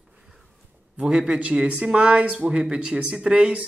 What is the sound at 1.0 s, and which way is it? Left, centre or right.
Speech, right.